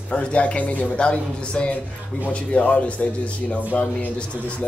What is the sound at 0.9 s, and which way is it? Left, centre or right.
Speech, left.